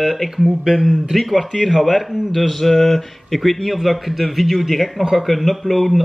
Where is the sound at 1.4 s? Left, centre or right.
Centre.